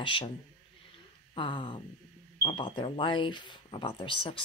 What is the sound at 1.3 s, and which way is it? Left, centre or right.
Speech, centre.